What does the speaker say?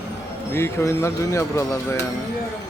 Büyük oyunlar dönüyor buralarda yani.